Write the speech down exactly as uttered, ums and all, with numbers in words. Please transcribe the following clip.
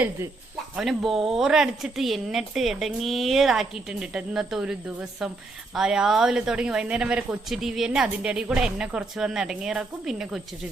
ഇത് അവനെ ബോറടിച്ചിട്ട് എന്നിട്ട് ഇടങ്ങേറാക്കിയിട്ടുണ്ട് കേട്ടോ ഇന്നത്തെ ഒരു ദിവസം. ആ രാവിലെ തുടങ്ങി വൈകുന്നേരം വരെ കൊച്ചു ടി വി തന്നെ. അതിന്റെ ഇടയിൽ കൂടെ എന്നെ കുറച്ച് വന്ന് ഇടങ്ങേറാക്കും, പിന്നെ കൊച്ചു ടി.